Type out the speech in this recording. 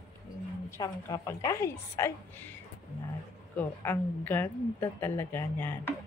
Siyang ka pa guys. Ay, nako, ang ganda talaga niyan.